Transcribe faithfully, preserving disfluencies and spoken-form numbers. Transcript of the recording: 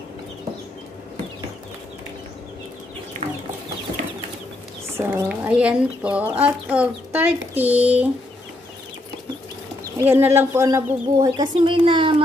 So, ayan po. Out of thirty, ayan na lang po ang nabubuhay. Kasi may na